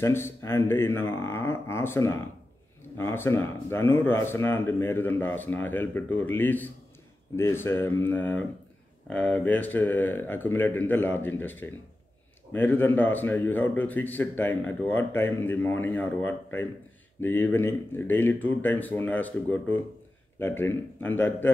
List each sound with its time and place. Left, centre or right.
0.0 s a man's voice: centre